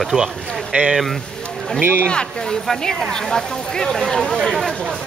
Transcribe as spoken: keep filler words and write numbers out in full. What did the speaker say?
בטוח. אמ, אני מי... שומעת יוונית, אני שומעת טורקית, אני שומעת.